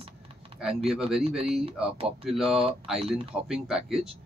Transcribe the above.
And we have a very, very popular island hopping package.